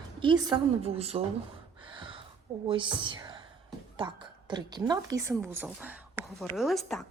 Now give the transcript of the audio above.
І санвузол. Ось так, три кімнатки і санвузол. Оговорились так.